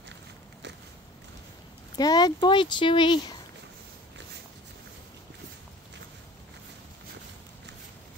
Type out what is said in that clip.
Good boy, Chewy.